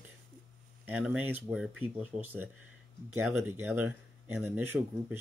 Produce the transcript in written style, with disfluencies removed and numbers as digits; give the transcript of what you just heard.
Animes where people are supposed to gather together and the initial group is